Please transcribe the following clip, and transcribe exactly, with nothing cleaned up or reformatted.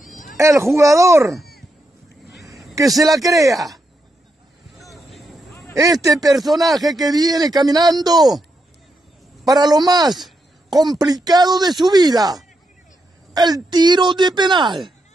El jugador que se la crea. Este personaje que viene caminando para lo más complicado de su vida. El tiro de penal.